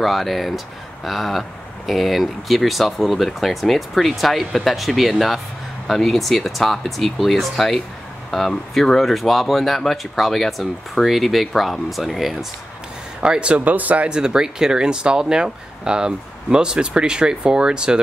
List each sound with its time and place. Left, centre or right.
0.0 s speech: centre
13.2 s speech: right
13.7 s speech: right
14.0 s speech: centre